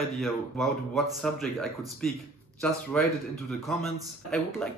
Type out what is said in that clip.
Idea about what subject I could speak, just write it into the comments. I would like